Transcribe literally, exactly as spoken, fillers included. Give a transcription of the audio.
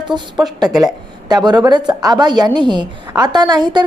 स्पष्ट केलंय. त्याबरोबरच आबा यांनीही आता नाही तर.